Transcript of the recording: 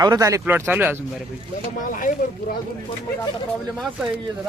आवरत आले, प्लॉट चालू आहे अजून बऱ्यापैकी. दादा, माल आहे भरपूर अजून, पण मग आता प्रॉब्लेम असा आहे, जर.